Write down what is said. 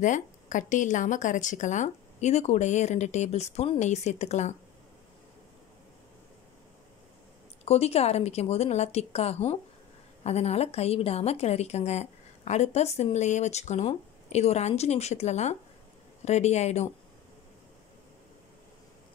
இதை கட்டி இல்லாமல் கரைச்சிக்கலாம். இது கூடயே 2 டேபிள் ஸ்பூன் நெய் சேர்த்துக்கலாம். கொதிக்க ஆரம்பிக்கும் போது நல்லா திக்காகும். அதனால் கைவிடாமல் கிளறிக்கங்க. அடுப்பை சிம்லேயே வச்சுக்கணும். இது ஒரு 5 நிமிஷத்துலலாம் ரெடி ஆகிடும்.